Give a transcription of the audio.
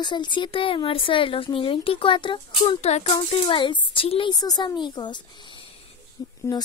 El 7 de marzo del 2024 junto a Country Balls Chile y sus amigos. Nos